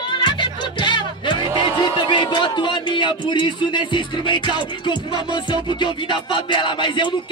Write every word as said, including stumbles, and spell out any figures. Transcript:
Morar dentro dela. Eu entendi, também boto a minha, por isso nesse instrumental. Compro uma mansão porque eu vim da favela, mas eu não